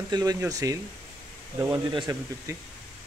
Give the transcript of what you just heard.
Until when your sale? The 1 dinar 750?